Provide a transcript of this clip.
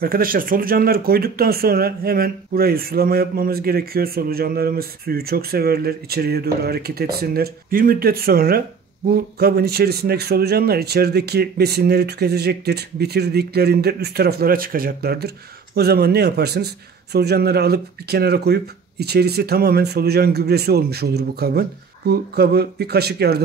Arkadaşlar solucanları koyduktan sonra hemen burayı sulama yapmamız gerekiyor. Solucanlarımız suyu çok severler. İçeriye doğru hareket etsinler. Bir müddet sonra bu kabın içerisindeki solucanlar içerideki besinleri tüketecektir. Bitirdiklerinde üst taraflara çıkacaklardır. O zaman ne yaparsınız? Solucanları alıp bir kenara koyup içerisi tamamen solucan gübresi olmuş olur bu kabın. Bu kabı bir kaşık yardımıyla